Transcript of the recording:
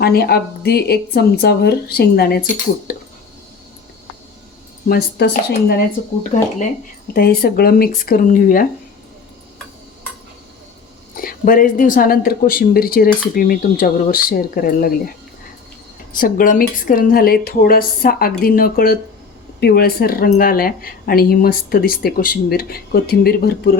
आणि अगदी एक चमचाभर शेंगदाण्याचं कूट. मस्त असं शेंगदाण्याचं कूट घातलं आहे. आता हे सगळं मिक्स करून घेऊया. बरेच दिवसानंतर कोशिंबीरची रेसिपी मी तुमच्याबरोबर शेअर करायला लागले. सगळं मिक्स करून झाले. थोडासा अगदी नकळत पिवळसर रंग आला आहे आणि ही मस्त दिसते कोशिंबीर. कोथिंबीर भरपूर.